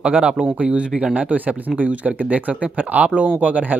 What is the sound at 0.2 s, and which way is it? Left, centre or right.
Speech, right.